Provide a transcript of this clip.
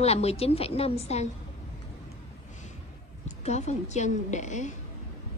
Là 19,5 cm. Có phần chân để.